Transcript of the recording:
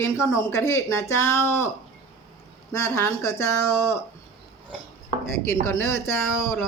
กิ๋นข้าวหนมกะทินะเจ้า น่าทานก่อเจ้า แกะกิ๋นก่อนเน่อเจ้า ร